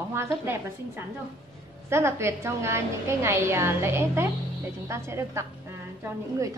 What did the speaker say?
Hoa rất đẹp và xinh xắn rồi. Rất là tuyệt trong những cái ngày lễ Tết để chúng ta sẽ được tặng cho những người.